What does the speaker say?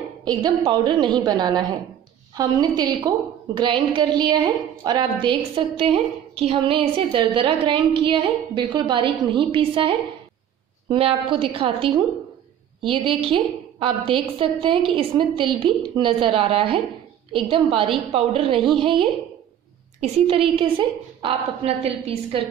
एकदम पाउडर नहीं बनाना है। हमने तिल को ग्राइंड कर लिया है और आप देख सकते हैं कि हमने इसे दरदरा ग्राइंड किया है, बिल्कुल बारीक नहीं पीसा है। मैं आपको दिखाती हूँ, ये देखिए, आप देख सकते हैं कि इसमें तिल भी नज़र आ रहा है, एकदम बारीक पाउडर नहीं है ये। इसी तरीके से आप अपना तिल पीस कर।